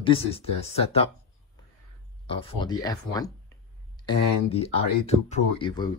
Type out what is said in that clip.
This is the setup for the F1, and the RA2 Pro, it will